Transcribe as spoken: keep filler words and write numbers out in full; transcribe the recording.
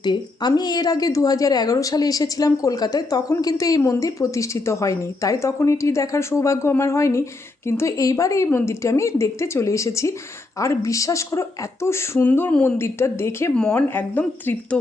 আমি এর আগে দু হাজার এগারো সালে এসেছিলাম কলকাতায়, তখন কিন্তু এই মন্দির প্রতিষ্ঠিত হয়নি, তাই তখন এটি দেখার সৌভাগ্য আমার হয়নি। কিন্তু এইবার এই মন্দিরটি আমি দেখতে চলে এসেছি। আর বিশ্বাস করো, এত সুন্দর মন্দিরটা দেখে মন একদম তৃপ্ত।